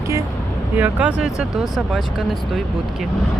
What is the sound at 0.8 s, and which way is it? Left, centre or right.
Speech, right.